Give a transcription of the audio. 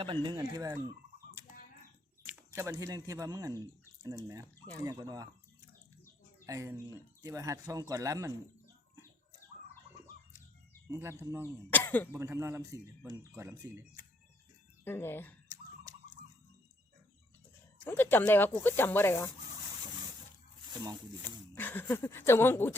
กับอันหนึงอันที่ว่า กับอันที่หนึ่งที่ว่ามึงอันนั้นแหม หยัง อิหยังก็ว่า ไอ้ที่ว่าหัดท่องก่อนลำมัน มึงลำทำนองหยัง บ่แม่นทำนองลำซิ่งเด้ บ่แม่นก่อนลำซิ่งเด้ อันไหน มึงก็จำได้วะ กูก็จำบ่ได้วะ สมองกูดีขึ้น สมองกู